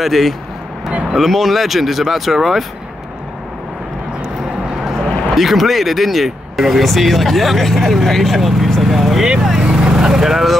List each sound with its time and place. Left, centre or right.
0.0 s speech: centre
5.3 s speech: centre
9.6 s speech: right